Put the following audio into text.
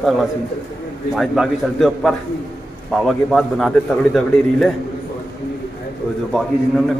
तगड़ा सीन भाई। बाकी चलते ऊपर बाबा के पास, बनाते तगड़ी तगड़ी रील है। तो जो बाकी जिन्होंने।